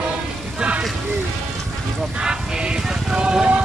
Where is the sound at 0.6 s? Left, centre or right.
Right.